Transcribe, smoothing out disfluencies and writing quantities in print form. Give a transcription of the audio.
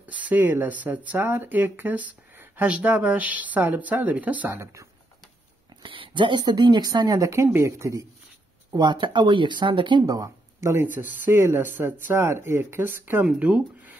سێ لەسەر چار x هەشت دابەش سالب چار دەبیتە سالب دوو. جا ئێستا دێین یەکسانیان دەکەین بە یەکتری، واتە ئەوە یەکسان دەکەین بەوە، دەڵێن چ؟ سێ لەسەر چار x کەم دوو.